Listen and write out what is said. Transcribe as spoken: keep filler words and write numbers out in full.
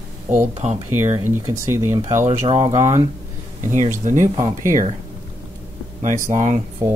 Old pump here, and you can see the impellers are all gone. And here's the new pump here. Nice long full.